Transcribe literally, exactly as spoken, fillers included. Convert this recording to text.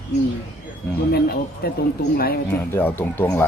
อืม บ่แม่นเอาแต่ตรงๆหลายว่าติ อืมเดี๋ยวเอาตรงๆหลาย